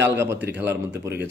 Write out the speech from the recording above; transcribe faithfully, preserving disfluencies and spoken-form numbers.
আলগাপাতির খেলার মধ্যে পড়ে গেছে।